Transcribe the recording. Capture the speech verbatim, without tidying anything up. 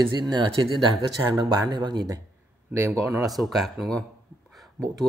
Trên diễn trên diễn đàn các trang đang bán đây bác nhìn này. Đây em gõ nó là sâu cạc đúng không? Bộ tua.